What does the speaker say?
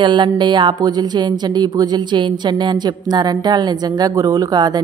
వెళ్ళండి, ఆ పూజలు చేయించండి, ఈ పూజలు చేయించండి అని చెప్తున్నారంటే వాళ్ళు నిజంగా గురువులు కాదండి.